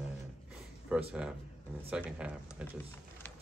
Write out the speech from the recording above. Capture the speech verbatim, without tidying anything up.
First half, and then second half, I just.